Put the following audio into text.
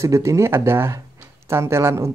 Sudut ini ada cantelan.